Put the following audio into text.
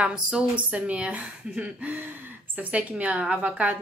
Соусами, со всякими авокадо.